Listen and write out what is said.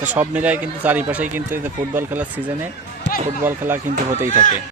সব মিলাই কিন্তু চারিপাশেই কিন্তু এই যে ফুটবল খেলার সিজনে ফুটবল খেলা কিন্তু হতেই থাকে।